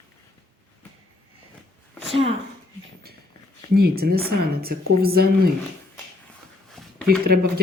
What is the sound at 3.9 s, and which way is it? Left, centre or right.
Speech, right.